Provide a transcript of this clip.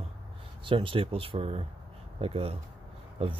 Certain staples for like a